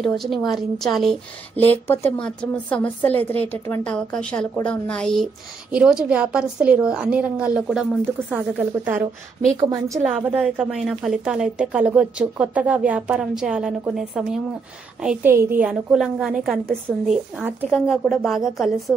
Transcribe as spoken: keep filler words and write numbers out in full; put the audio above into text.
రోజు నివారించాలి. లేకపోతే మాత్రం సమస్యలు ఎదురయ్యేటటువంటి అవకాశాలు కూడా ఉన్నాయి. ఈరోజు వ్యాపారస్తులు ఈరోజు అన్ని రంగాల్లో కూడా ముందుకు సాగగలుగుతారు. మీకు మంచి లాభదాయకమైన ఫలితాలు అయితే కలగొచ్చు. కొత్తగా వ్యాపారం చేయాలనుకునే సమయం అయితే ఇది అనుకూలంగానే కనిపిస్తుంది. ఆర్థికంగా కూడా బాగా కలిసి.